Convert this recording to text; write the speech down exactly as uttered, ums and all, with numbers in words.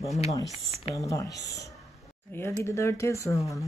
Vamos nós, vamos nós. Aí a vida da artesã,